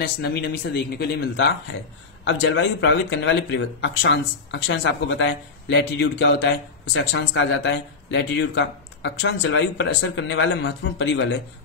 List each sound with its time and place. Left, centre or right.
0.0 s speech: left